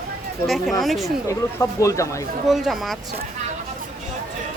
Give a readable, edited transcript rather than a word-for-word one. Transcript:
দেখেন, অনেক সুন্দর। এগুলো সব গোল জামা এগুলো। গোল জামা, আচ্ছা।